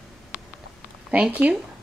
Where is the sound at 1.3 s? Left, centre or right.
Right.